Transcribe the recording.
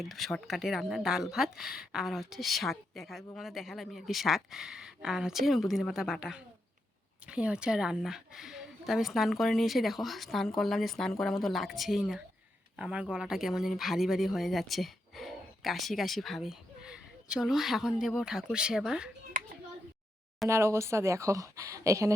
একদম শর্টকাটে রান্না, ডাল ভাত আর হচ্ছে শাক। দেখাবো মানে দেখালামই আর কি শাক, আর হচ্ছে পুদিনা পাতা বাটা, এই হচ্ছে রান্না। তো আমি স্নান করে নিয়ে এসে দেখো স্নান করলাম, যে স্নান করার মতো লাগছেই না, আমার গলাটা কেমন জানি ভারী ভারী হয়ে যাচ্ছে, কাশি কাশি ভাবে। চলো এখন দেবো ঠাকুর সেবা। রান্নার অবস্থা দেখো এখানে।